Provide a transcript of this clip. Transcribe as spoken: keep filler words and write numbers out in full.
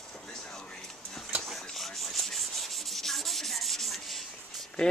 This Halloween, nothing satisfies like Snickers. I want the best.